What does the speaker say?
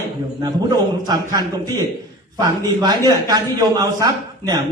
โยมนะพระพุทธองค์สำคัญตรงที่ฝังดินไว้เนี่ยการที่โยมเอาทรัพย์เนี่ย